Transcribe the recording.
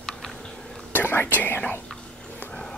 To my channel.